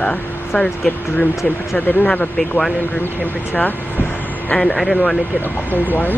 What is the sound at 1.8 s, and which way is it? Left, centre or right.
Speech, left.